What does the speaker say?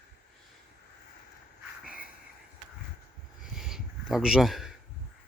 Także.